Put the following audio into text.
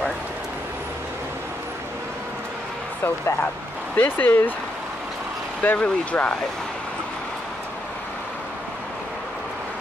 So fab. This is Beverly Drive.